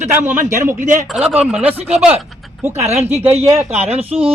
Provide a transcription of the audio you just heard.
તો તારા મોમાને ઘેર મોકલી દે. અલા, પણ મને શી ખબર? હું કારણથી ગઈ હે? કારણ શું?